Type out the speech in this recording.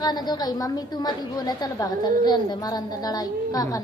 ने जो कही मम्मी तू मत ही बोले, चल भाग चल रहने दे मरन दे लड़ाई का।